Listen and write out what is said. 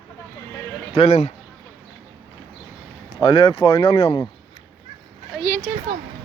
Gelin. Ali Efe oynamıyor mu? Yeni telefon.